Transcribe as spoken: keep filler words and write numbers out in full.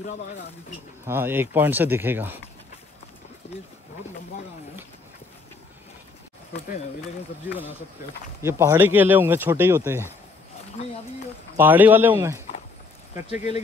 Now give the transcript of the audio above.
हाँ, एक पॉइंट से दिखेगा। ये बहुत लंबा काम है। छोटे हैं अभी, लेकिन सब्जी बना सकते हो। ये पहाड़ी केले होंगे, छोटे ही होते हैं। नहीं, अभी पहाड़ी वाले होंगे। कच्चे केले।